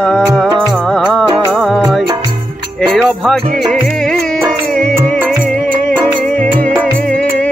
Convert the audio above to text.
এই অভাগী।